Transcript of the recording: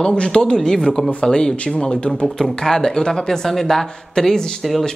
Ao longo de todo o livro, como eu falei, eu tive uma leitura um pouco truncada, eu tava pensando em dar 3 estrelas.